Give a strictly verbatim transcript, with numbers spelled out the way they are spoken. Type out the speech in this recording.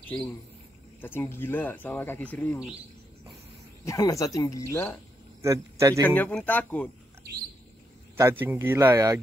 Cacing, cacing gila sama kaki seribu. Karena cacing gila, Cacing ikannya pun takut. Cacing gila ya.